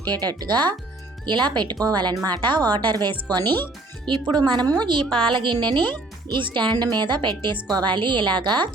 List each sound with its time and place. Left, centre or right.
0.0 s a woman's voice: right
4.8 s a woman's voice: right